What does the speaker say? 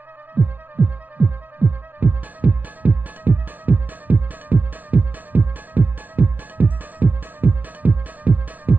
(no speech)